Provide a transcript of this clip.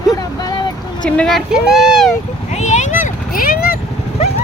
చిన్నగాడికి. ఏం కాదు, ఏం కాదు.